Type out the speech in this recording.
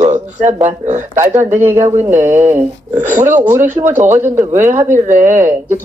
진짜 말도 안 되는 얘기하고 있네. 우리가 오히려 힘을 더 가졌는데 왜 합의를 해? 이제.